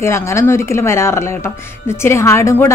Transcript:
അങ്ങനൊന്നും ഒരിക്കലും വരാറില്ല കേട്ടോ. ഇത് ഇച്ചിരി ഹാർഡും കൂടെ.